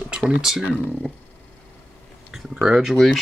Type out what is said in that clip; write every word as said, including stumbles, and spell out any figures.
twenty-two. Congratulations.